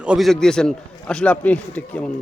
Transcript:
অভিযোগ দিয়েছেন, আসলে আপনি এটা কেমন?